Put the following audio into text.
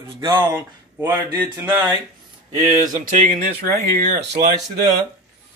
It was gone. What I did tonight is I'm taking this right here, I sliced it up.